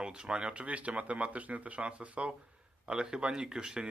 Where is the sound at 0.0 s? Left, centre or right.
Right.